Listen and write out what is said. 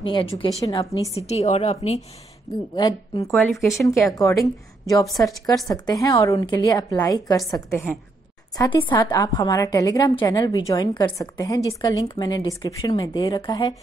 अपनी एजुकेशन, अपनी सिटी और अपनी क्वालिफिकेशन के according job search कर सकते हैं और उनके लिए अप्लाई कर सकते हैं। साथ ही साथ आप हमारा टेलीग्राम चैनल भी ज्वाइन कर सकते हैं, जिसका लिंक मैंने डिस्क्रिप्शन में दे रखा है।